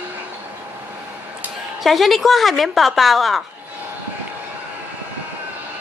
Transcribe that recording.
小轩，你看海绵宝宝哦。